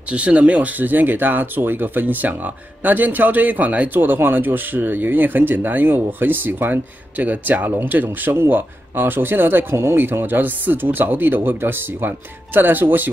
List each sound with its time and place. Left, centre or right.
0.1 s speech: right